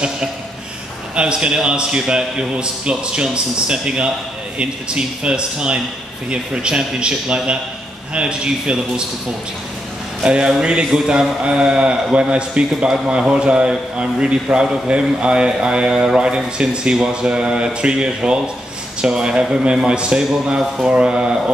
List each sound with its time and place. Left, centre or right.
1.1 s a man's voice: right
10.2 s a man's voice: right